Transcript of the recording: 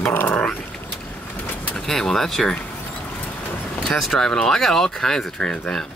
Okay, well that's your test drive and all. I got all kinds of Trans Am.